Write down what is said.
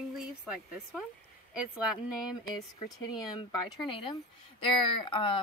Leaves like this one. Its Latin name is Scriptidium biternatum. They're